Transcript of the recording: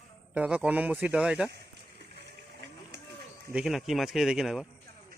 দাদা ক নম্বর সিট দাদা এটা? দেখি না কি মাছ খেয়ে দেখি না একবার।